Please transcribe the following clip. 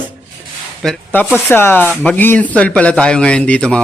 Pero, tapos sa mag install pala tayo ngayon dito mga